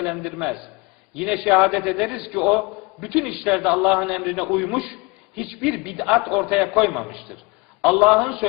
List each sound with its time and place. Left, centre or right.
0.0 s a man's voice: centre
7.9 s a man's voice: right